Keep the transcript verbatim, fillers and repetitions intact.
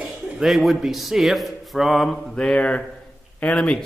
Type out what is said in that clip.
They would be safe from their enemies.